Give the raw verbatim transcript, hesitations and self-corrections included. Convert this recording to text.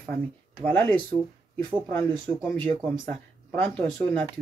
Famille. Voilà le seau. Il faut prendre le seau comme j'ai comme ça. Prends ton seau naturel.